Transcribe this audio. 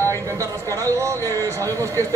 Intentar rascar algo, que sabemos que este